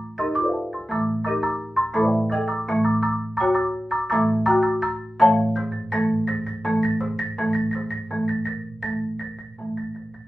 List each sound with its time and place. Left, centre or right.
0.2 s marimba: centre
5.9 s marimba: centre
6.2 s marimba: centre
6.8 s music: centre
7.6 s marimba: centre
8.3 s music: centre